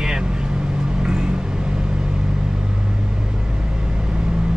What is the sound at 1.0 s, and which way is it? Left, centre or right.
Vehicle, centre.